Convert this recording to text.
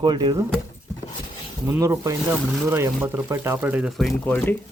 Quality ಇದು 300 ರೂಪಾಯಿಂದ 380 ರೂಪಾಯಿ ಟಾಪ್ ರೇಟ್ ಇದೆ ಫೈನ್ ಕ್ವಾಲಿಟಿ.